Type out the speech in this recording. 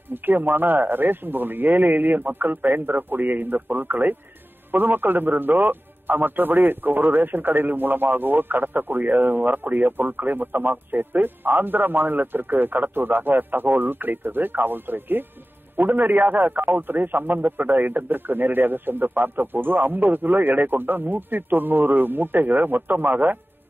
முக்கியமான ரேஷன் பொருள், ஏழை எளிய மக்கள் பயன்பெறக்கூடிய இந்த பொருட்களை பொதுமக்களிடமிருந்தோ மற்றபடி ஒரு ரேஷன் கடையின் மூலமாகவோ கடத்தக்கூடிய வரக்கூடிய பொருட்களை மொத்தமாக சேர்த்து ஆந்திர மாநிலத்திற்கு கடத்துவதாக தகவல் கிடைத்தது காவல்துறைக்கு. உடனடியாக காவல்துறை சம்பந்தப்பட்ட இடத்திற்கு நேரடியாக சென்று பார்த்தபோது 50 கிலோ எடை கொண்ட 190 மூட்டைகளை மொத்தமாக